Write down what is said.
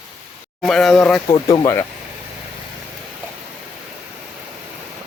മഴ എന്ന് പറഞ്ഞാൽ കൊട്ടും മഴ.